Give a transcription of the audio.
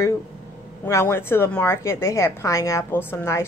When I went to the market, they had pineapple, some nice